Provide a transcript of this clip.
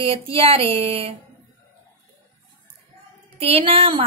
ત્યારે તેના.